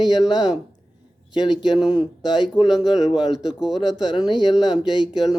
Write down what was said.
எல்லாம் செழிக்கணும், தாய் குலங்கள் வாழ்த்து கூற தரணி எல்லாம் ஜெயிக்கணும்.